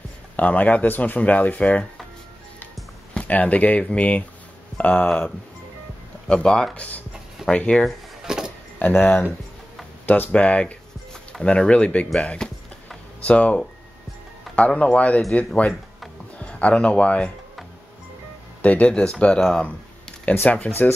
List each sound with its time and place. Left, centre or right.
0.4 s speech: left
3.2 s speech: left
6.2 s speech: centre
7.8 s drawer open or close: centre
8.7 s speech: left
10.3 s speech: left
13.2 s speech: left
18.6 s speech: left